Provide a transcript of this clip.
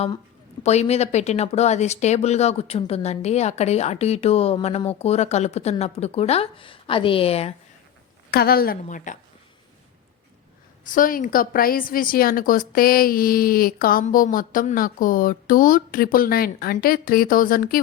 పొయ్యి మీద పెట్టినప్పుడు అది స్టేబుల్గా కూర్చుంటుందండి. అక్కడ అటు ఇటు మనము కూర కలుపుతున్నప్పుడు కూడా అది కదలదనమాట. సో ఇంకా ప్రైస్ విషయానికి వస్తే ఈ కాంబో మొత్తం నాకు 2999, అంటే 3000కి.